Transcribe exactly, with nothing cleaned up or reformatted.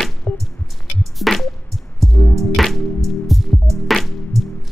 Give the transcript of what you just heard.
(no speech)